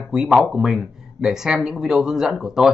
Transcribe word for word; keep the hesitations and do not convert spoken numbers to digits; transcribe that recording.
Quý báu của mình để xem những video hướng dẫn của tôi.